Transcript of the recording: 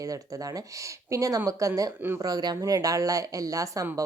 ചെയ്തെടുത്തതാണ്. പിന്നെ നമുക്കന്ന് പ്രോഗ്രാമിന് ഇടാനുള്ള എല്ലാ സംഭവം.